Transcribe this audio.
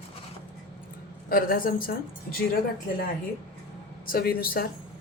अर्धा चमचा जिरं घातलेलं आहे. चवीनुसार.